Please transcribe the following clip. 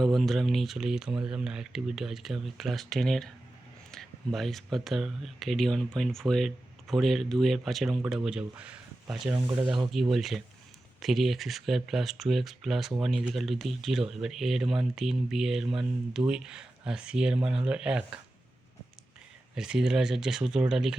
বন্ধুরা, আমি নিয়ে চলে যাই তোমাদের সামনে আরেকটি ভিডিও। আজকে আমি ক্লাস 10-এর 22 পাতার কেডি 1.4-এর 2-এর 5-এর অঙ্কটা বোঝাবো। 5-এর অঙ্কটা দেখো কি বলছে, 3x² + 2x + 1 = 0। এবার এ এর মান 3, বি এর মান 2 আর সি এর মান হলো 1। আর শ্রীধরাচার্যের সূত্রটা লিখলে।